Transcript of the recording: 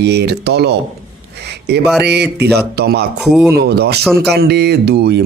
এর তলব। এবারে তিলোত্তমা খুন ও ধর্ষণকাণ্ডে দুই